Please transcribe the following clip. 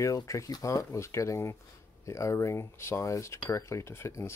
Real tricky part was getting the O-ring sized correctly to fit inside.